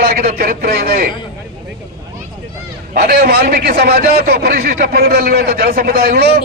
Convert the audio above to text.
ಚರಿತ್ರೆ ಇದೆ. ಅದೇ ವಾಲ್ಮೀಕಿ ಸಮಾಜ ಅಥವಾ ಪರಿಶಿಷ್ಟ ಪಂಗಡದಲ್ಲಿರುವಂತಹ ಜನಸಮುದಾಯಗಳು.